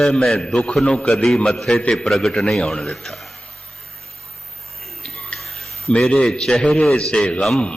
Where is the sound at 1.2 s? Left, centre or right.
Centre.